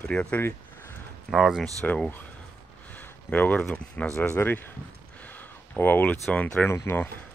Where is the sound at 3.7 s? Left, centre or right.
Left.